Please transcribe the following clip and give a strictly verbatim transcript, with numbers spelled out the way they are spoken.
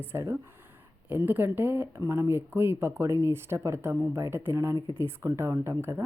చేశాడు. ఎందుకంటే మనం ఎక్కువ ఈ పకోడీని ఇష్టపడతాము, బయట తినడానికి తీసుకుంటూ ఉంటాం కదా.